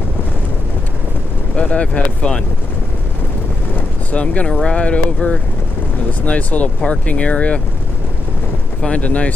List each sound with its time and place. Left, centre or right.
1.6 s speech: left
4.1 s speech: left
8.8 s speech: left